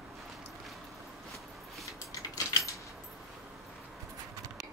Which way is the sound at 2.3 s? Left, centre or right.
Left.